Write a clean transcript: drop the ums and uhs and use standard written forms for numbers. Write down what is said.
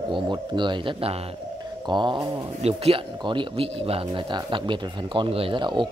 Của một người rất là có điều kiện, có địa vị và người ta đặc biệt là phần con người rất là ok.